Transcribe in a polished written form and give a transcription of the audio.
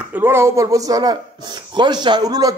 الولا هو بص ولا خش هيقولوا لك.